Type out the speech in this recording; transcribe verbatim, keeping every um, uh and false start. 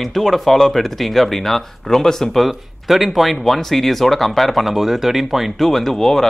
டூவோட follow up எடுத்துட்டீங்க அப்படின்னா ரொம்ப simple. Thirteen point one சீரியஸோட compare பண்ணும்போது thirteen point two வந்து ஓவரால்.